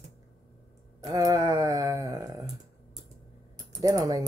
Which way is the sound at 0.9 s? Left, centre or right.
Centre.